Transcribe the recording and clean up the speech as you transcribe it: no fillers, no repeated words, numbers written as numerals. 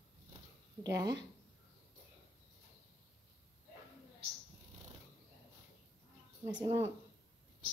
Udah? Masih mau?